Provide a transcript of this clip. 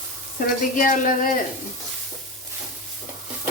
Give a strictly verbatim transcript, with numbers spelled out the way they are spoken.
ശ്രദ്ധിക്കാനുള്ളത്.